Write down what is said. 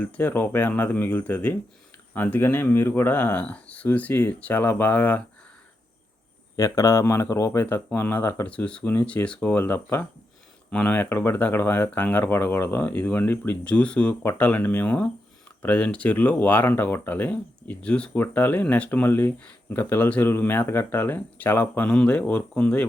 రూపాయి అన్నది మిగులుతుంది. అందుకనే మీరు కూడా చూసి చాలా బాగా ఎక్కడ మనకు రూపాయి తక్కువ అన్నది అక్కడ చూసుకుని చేసుకోవాలి తప్ప మనం ఎక్కడ పడితే అక్కడ కంగారు పడకూడదు. ఇదిగోండి, ఇప్పుడు ఈ జ్యూసు కొట్టాలండి మేము. ప్రజెంట్ చెరువులో వారంట కొట్టాలి, ఈ జ్యూస్ కొట్టాలి. నెక్స్ట్ మళ్ళీ ఇంకా పిల్లల చెరువులు మేత కట్టాలి. చాలా పని ఉంది, వర్క్ ఉంది.